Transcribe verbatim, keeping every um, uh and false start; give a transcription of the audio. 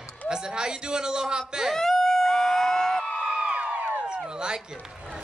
I said, how you doing, Aloha Fest? That's more like it.